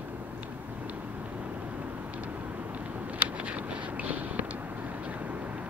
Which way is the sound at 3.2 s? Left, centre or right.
Right.